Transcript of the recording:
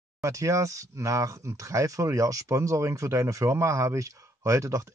Matthias, nach einem Dreivierteljahr Sponsoring für deine Firma habe ich heute doch